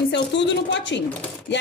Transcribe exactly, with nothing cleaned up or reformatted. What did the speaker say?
Pincel tudo no potinho. E